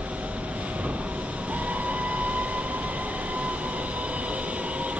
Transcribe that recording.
(no speech)